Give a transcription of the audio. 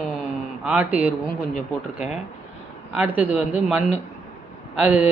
ஆட்டு எருவும் கொஞ்சம் போட்டிருக்கேன். அடுத்தது வந்து மண், அது.